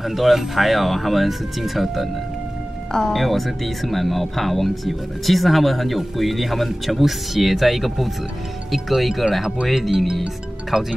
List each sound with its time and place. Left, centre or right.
0.0 s speech: centre
3.1 s speech: centre
10.7 s speech: right